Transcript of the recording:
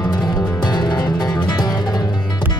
(no speech)